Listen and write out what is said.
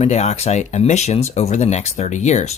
Dioxide emissions over the next 30 years.